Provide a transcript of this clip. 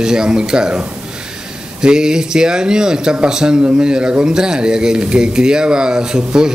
Llega muy caro. Este año está pasando medio la contraria, que el que criaba sus pollos